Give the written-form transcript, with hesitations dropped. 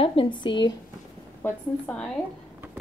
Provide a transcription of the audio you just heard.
Up and see what's inside.